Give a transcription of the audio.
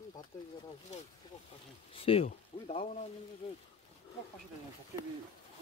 밭대기가 다 호박밭이. 세요. 우리 나오나님도 저 호박밭이래요. 도깨비.